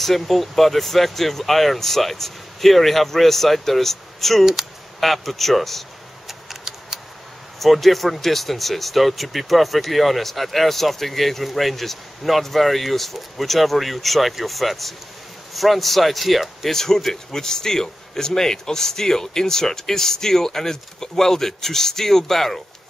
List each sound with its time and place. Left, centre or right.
0.0 s speech: centre
6.7 s a sound: centre
7.5 s speech: centre
16.7 s speech: centre